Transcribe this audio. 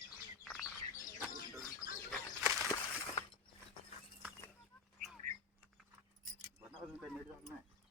अजून काही नीट झालं नाही.